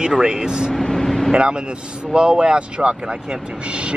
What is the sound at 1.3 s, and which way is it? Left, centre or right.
Speech, right.